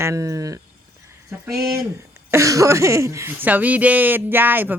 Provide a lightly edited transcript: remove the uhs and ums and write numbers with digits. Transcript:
อัน สเปน สวีเดนยาย